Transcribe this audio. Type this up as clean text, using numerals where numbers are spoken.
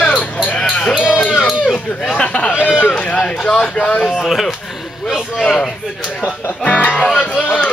Good job, guys. Blue. Whistler. Blue.